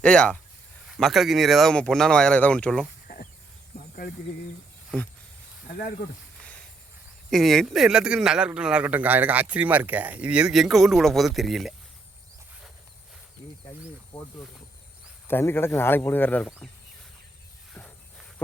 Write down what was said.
ஐயா, மக்களுக்கு நீர் ஏதாவது உங்கள் பொண்ணான வாயால் ஏதாவது ஒன்று சொல்லும். மக்களுக்கு நல்லா இருக்கட்டும். இது என்ன எல்லாத்துக்கும் நல்லா இருக்கட்டும் நல்லா இருக்கட்டும். எனக்கு ஆச்சரியமாக இருக்கே. இது எதுக்கு எங்கே கொண்டு விட போதோ தெரியல. இது தண்ணி போட்டு விடணும். தண்ணி கிடக்கு, நாளைக்கு போடுங்க, கரெக்டாக இருக்கும்.